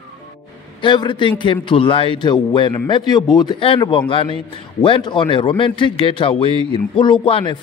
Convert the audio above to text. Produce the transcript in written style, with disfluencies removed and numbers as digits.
Everything came to light when Matthew Booth and Bongani went on a romantic getaway in Polokwane.